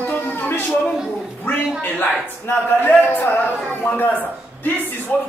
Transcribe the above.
Mtumishi wa Mungu bring a light. Na akaleta mwangaza. This is what